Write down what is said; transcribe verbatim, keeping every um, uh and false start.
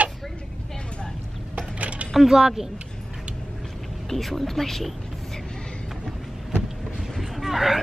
I'm vlogging. These ones my shades.